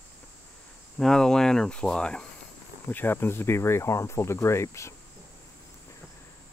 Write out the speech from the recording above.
Now the lanternfly, which happens to be very harmful to grapes.